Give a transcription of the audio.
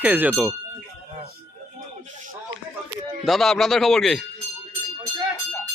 খেয়েছে তো। দাদা, আপনাদের খবর কি?